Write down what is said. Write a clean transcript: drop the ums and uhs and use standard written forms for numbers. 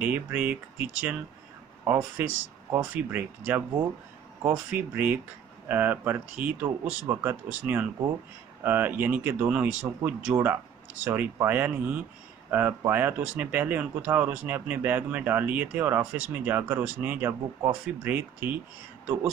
Day break, kitchen, office, coffee break। जब वो coffee break पर थी तो उस वक़्त उसने उनको यानी कि दोनों हिस्सों को जोड़ा, सॉरी, पाया नहीं, पाया तो उसने पहले उनको था और उसने अपने बैग में डाल लिए थे और ऑफिस में जाकर उसने जब वो कॉफ़ी ब्रेक थी तो उस।